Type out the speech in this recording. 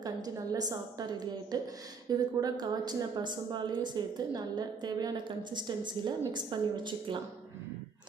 கஞ்சி நல்லா சாஃப்டாக ரெடி ஆகிட்டு இது கூட காய்ச்சின பசும்பாலையும் சேர்த்து நல்ல தேவையான கன்சிஸ்டன்சியில் மிக்ஸ் பண்ணி வச்சுக்கலாம்.